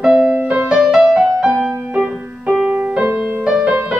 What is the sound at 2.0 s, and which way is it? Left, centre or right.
Music, right.